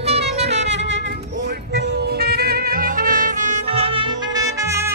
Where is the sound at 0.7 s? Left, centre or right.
Right.